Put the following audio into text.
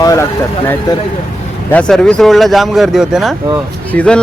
लागतात, नाहीतर या सर्व्हिस रोडला जाम गर्दी होते ना. हो. सीझन.